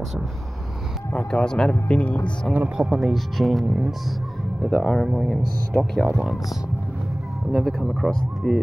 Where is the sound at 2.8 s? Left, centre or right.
Centre.